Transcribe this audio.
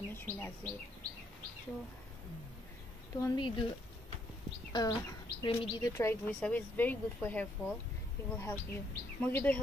Damage hoina ase. So, tohan bi etu remedy tu try kuri sabi, it's very good for hair fall. It will help you. Moi ke tu.